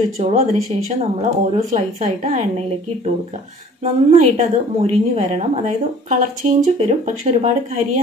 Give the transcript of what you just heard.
വെച്ചോളൂ. അതിനുശേഷം നമ്മൾ ഓരോ സ്ലൈസായിട്ട് ആ എണ്ണയിലേക്ക് ഇട്ട് കൊടുക്കുക. നന്നായിട്ട് അത് മൊരിഞ്ഞ് വരണം. അതായത് കളർ ചേഞ്ച് വരും, പക്ഷെ ഒരുപാട് കരിയാൻ.